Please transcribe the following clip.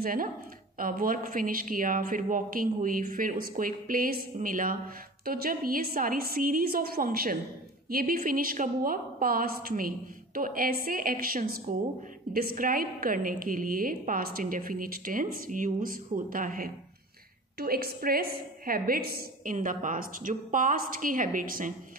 है ना, work finish किया, फिर वॉकिंग हुई, फिर उसको एक प्लेस मिला। तो जब ये सारी series of function, ये भी फिनिश कब हुआ? पास्ट में। तो ऐसे एक्शंस को डिस्क्राइब करने के लिए past indefinite tense use होता है। To express habits in the past, जो पास्ट की हैबिट्स हैं।